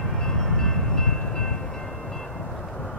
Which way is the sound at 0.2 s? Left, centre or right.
Centre.